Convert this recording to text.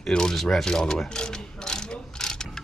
It'll just ratchet all the way.